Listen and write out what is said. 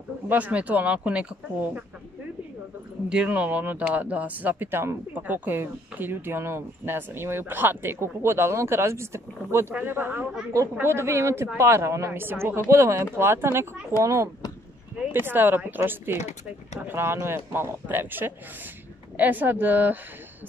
Baš me je to onako nekako dirnulo, ono, da se zapitam pa koliko je ti ljudi, ono, ne znam, imaju plate i koliko god, ali ono kad razmislite koliko god vi imate para, ono, mislim, koliko god vam je plata, nekako ono, 500 evra potrošiti na hranu je malo previše. E sad,